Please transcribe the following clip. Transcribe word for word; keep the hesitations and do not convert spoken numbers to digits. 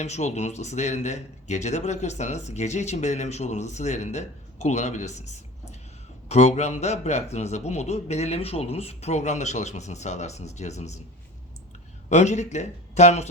Belirlemiş olduğunuz ısı değerinde, gecede bırakırsanız gece için belirlemiş olduğunuz ısı değerinde kullanabilirsiniz. Programda bıraktığınızda bu modu belirlemiş olduğunuz programda çalışmasını sağlarsınız cihazınızın. Öncelikle termostat.